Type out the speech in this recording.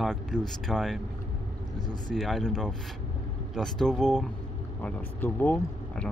Dark blue sky. This is the island of Lastovo, or Lastovo, I don't